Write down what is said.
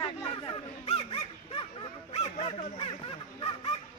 काढला जातो.